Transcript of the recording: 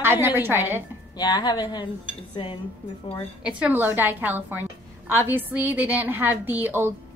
I've never tried it. Yeah, I haven't had Zin before. It's from Lodi, California. Obviously, they didn't have the old